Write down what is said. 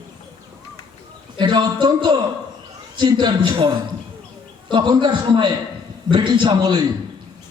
এটা অত্যন্ত চিন্তার বিষয়। তখনকার সময়ে ব্রিটিশ আমলে।